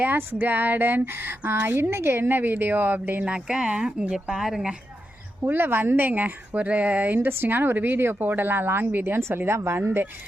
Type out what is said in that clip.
Yes garden. இன்றைக்கி என்ன video அப்படின்னாக்க, இங்கே பாருங்கள், உள்ளே வந்தேங்க. ஒரு இன்ட்ரெஸ்டிங்கான ஒரு வீடியோ போடலாம், லாங் வீடியோன்னு சொல்லி தான் வந்தேன்.